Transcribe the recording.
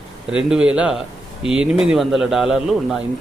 $2,800 నా.